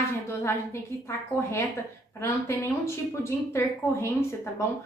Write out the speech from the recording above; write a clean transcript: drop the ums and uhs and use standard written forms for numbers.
A dosagem tem que estar correta para não ter nenhum tipo de intercorrência, tá bom?